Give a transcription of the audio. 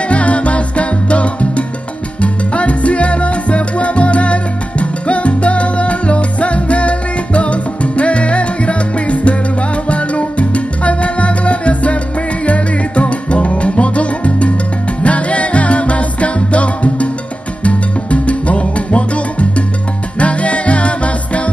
Jamás cantó. Al cielo se fue a morar con todos los angelitos, el gran Mr. Babalú, ay de la gloria ese Miguelito. Como tú, nadie jamás cantó. Como tú, nadie jamás cantó.